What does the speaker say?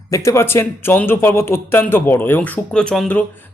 দেখতে পাচ্ছেন চন্দ্র পর্বত অত্যন্ত বড় এবং শুক্র চন্দ্র।